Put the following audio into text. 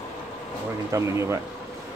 Các bác yên tâm là như vậy.